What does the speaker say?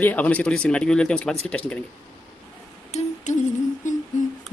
अब हम इसकी थोड़ी सिनेमैटिक व्यू लेते हैं, उसके बाद इसकी टेस्टिंग करेंगे।